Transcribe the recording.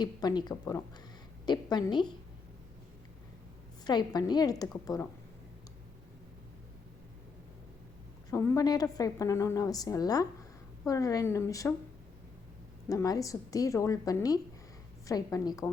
Tip பண்ணிக்க போகிறோம். Tip பண்ணி ஃப்ரை பண்ணி எடுத்துக்க போகிறோம். ரொம்ப நேரம் ஃப்ரை பண்ணணும்னு அவசியம் இல்லை. ஒரு 2 நிமிஷம் இந்த மாதிரி சுற்றி ரோல் பண்ணி ஃப்ரை பண்ணிக்கோங்க.